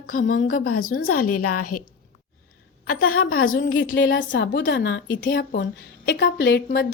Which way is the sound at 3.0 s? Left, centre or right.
Left.